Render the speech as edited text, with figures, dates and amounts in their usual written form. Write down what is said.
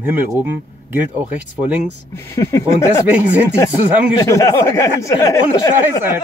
Himmel oben gilt auch rechts vor links. Und deswegen sind die zusammengestoßen. Ohne Scheiß, Alter.